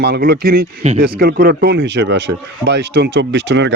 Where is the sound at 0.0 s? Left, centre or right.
Right.